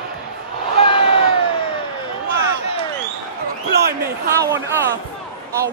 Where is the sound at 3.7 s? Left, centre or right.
Right.